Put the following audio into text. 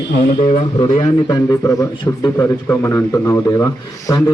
అవును దేవా, హృదయాన్ని తండ్రి ప్రభ శుద్ధిపరుచుకోమని అంటున్నావు దేవా తండ్రి.